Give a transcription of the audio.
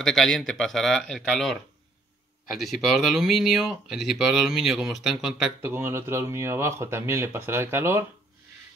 Parte caliente pasará el calor al disipador de aluminio. El disipador de aluminio, como está en contacto con el otro aluminio abajo, también le pasará el calor.